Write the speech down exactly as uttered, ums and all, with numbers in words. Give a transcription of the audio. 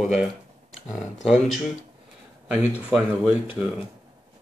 For the uh, telemetry, I need to find a way to.